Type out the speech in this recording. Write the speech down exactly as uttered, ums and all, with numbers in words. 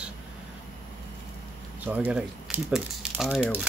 So I gotta keep an eye out.